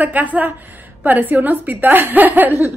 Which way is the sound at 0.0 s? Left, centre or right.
Right.